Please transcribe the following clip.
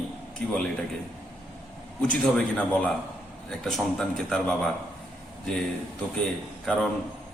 কি বলে এটাকে, উচিত হবে কিনা বলা একটা সন্তানকে তার বাবার যে তোকে, কারণ।